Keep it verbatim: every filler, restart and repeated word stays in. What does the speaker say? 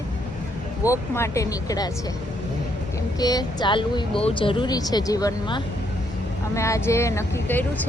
Walk માટે નીકળ્યા છે, કેમ કે ચાલવું એ બહુ જરૂરી છે જીવનમાં. અમે આજે નક્કી કર્યું છે.